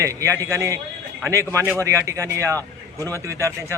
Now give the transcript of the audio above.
या ठिकाणी अनेक मान्यवर या ठिकाणी या गुणवंत विद्यार्थ्यांच्या.